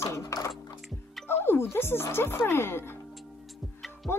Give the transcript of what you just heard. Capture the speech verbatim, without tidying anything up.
Oh, this is different. Well,